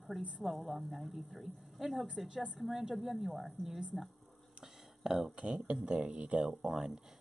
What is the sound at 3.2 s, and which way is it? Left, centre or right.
Speech, centre.